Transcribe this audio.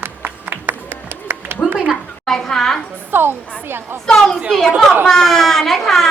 เพิ่งไปไหนไปคะ ส่งเสียงออก ส่งเสียงออกมานะคะ